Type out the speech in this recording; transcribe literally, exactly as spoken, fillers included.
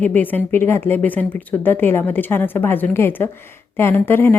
हे बेसन पीठ घातलं आहे. बेसन पीठसुद्धा तेलामध्ये छान असं भाजून घ्यायचं. त्यानंतर हे ना.